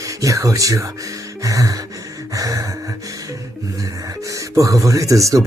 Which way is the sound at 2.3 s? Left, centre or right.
Right.